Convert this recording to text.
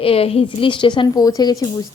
Hijli station পৌঁছে গেছি বুঝতে।